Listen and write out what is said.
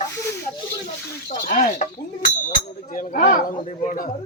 கொண்டு போடா.